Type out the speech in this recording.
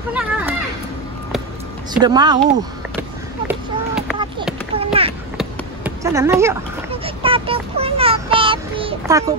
Sudah mau. Jalan ayo. Takut.